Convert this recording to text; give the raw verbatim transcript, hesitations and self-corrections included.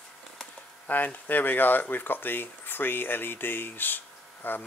And there we go, we've got the three L E Ds um,